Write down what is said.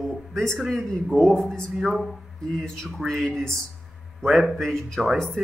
Basically, the goal of this video is to create this web page joystick.